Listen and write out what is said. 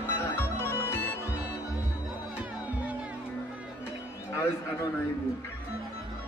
Anaona aibu.